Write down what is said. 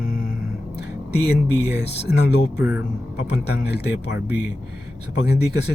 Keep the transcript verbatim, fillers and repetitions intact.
T N B S, ng law firm papuntang L T F R B. So pag hindi kasi